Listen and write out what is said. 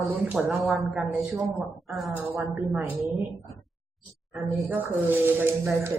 ลุ้นผลรางวัลกันในช่วง วันปีใหม่นี้ อันนี้ก็คือเป็นใบเสร็จ